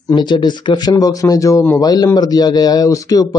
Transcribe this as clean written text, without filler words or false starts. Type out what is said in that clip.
नीचे description box में जो मोबाइल नंबर दिया गया है उसके ऊपर।